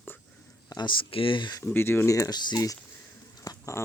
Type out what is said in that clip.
আজকে ভিডিও নিয়ে আসছি।